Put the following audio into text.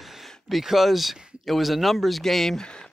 Because it was a numbers game.